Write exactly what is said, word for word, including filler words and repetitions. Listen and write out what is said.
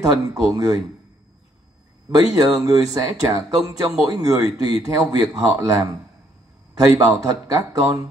Thần của người. Bấy giờ người sẽ trả công cho mỗi người tùy theo việc họ làm. Thầy bảo thật các con.